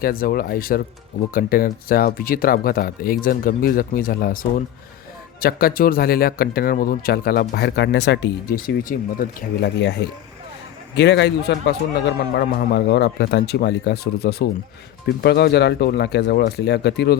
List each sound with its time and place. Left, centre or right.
0.0 s a man's voice: left